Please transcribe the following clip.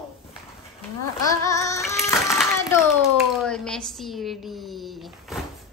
Aduh, messy already.